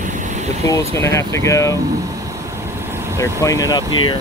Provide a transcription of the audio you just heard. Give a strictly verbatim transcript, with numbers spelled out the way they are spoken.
The pool's gonna have to go. They're cleaning up here.